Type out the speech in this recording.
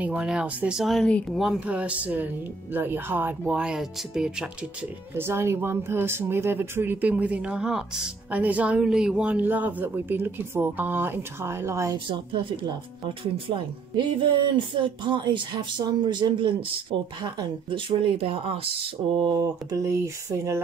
Anyone else. There's only one person that you're hardwired to be attracted to. There's only one person we've ever truly been with in our hearts. And there's only one love that we've been looking for our entire lives, our perfect love, our twin flame. Even third parties have some resemblance or pattern that's really about us, or a belief in a